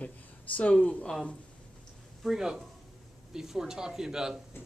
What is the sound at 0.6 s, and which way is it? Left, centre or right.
Speech, left.